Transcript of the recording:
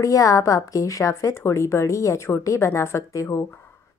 पूड़ियाँ आप आपके हिसाब से थोड़ी बड़ी या छोटी बना सकते हो।